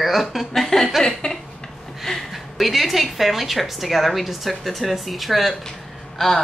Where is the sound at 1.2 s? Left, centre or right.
Left.